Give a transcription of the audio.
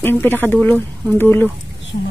Yung pinakadulo, yung dulo.